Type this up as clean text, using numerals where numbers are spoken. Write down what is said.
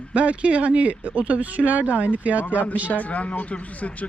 Belki hani otobüsçüler de aynı fiyat Ama ben de şimdi yapmışlar. trenle otobüsü seçecek.